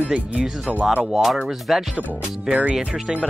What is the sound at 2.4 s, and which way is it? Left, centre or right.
Speech, right.